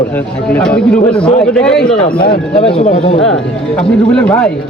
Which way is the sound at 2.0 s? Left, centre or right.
Centre.